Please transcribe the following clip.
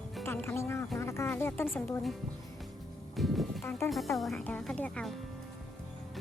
กันเขาไม่งอกเนาะแล้วก็เลือกต้นสมบูรณ์ ตอนต้นเขาโตค่ะแต่ว่าเขาเลือกเอา